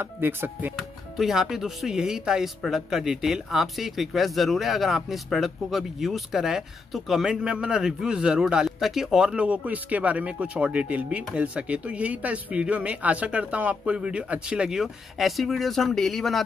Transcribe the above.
आप देख सकते हैं। तो यहाँ पे दोस्तों यही था इस प्रोडक्ट का डिटेल। आपसे एक रिक्वेस्ट ज़रूर है, अगर आपने इस प्रोडक्ट को कभी यूज़ करा है तो कमेंट में अपना रिव्यू ज़रूर डालें ताकि और लोगों को इसके बारे में कुछ और डिटेल भी मिल सके। तो यही था इस वीडियो में। आशा करता हूँ आपको ये वीडियो अच्छी लगी हो। ऐसी वीडियोस हम डेली बनाते।